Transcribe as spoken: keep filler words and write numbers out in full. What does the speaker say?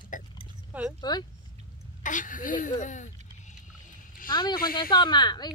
เฮ้ย อ้าวมีคนใช้ซ่อมอ่ะไม่